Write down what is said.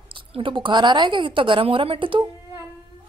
मिट्टू बुखार आ रहा है क्या? कितना गर्म हो रहा है मिट्टू तू?